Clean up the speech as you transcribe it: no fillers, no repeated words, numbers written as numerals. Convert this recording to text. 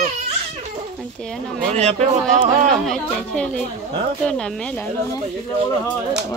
Anh chị nó mẹ là nó hãy chạy xe đi. Tôi là mẹ lại luôn.